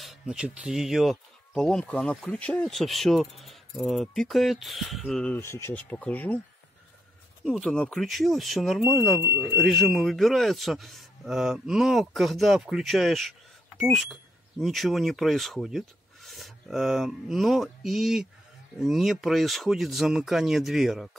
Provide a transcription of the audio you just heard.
Значит, ее поломка, она включается, все пикает. Сейчас покажу. Ну, вот она включилась, все нормально, режимы выбираются. Но когда включаешь пуск, ничего не происходит. Но и не происходит замыкание дверок.